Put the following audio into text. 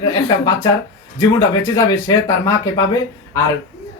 একটা বাচ্চার জীবনটা বেঁচে যাবে, সে তার মাকে পাবে। আর।